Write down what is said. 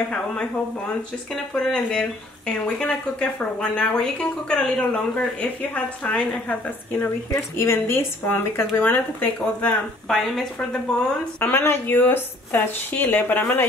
I have all my whole bones. Just gonna put it in there and we're gonna cook it for 1 hour. You can cook it a little longer if you have time. I have the skin over here. Even this bone, because we wanted to take all the vitamins for the bones. I'm gonna use the chile, but I'm gonna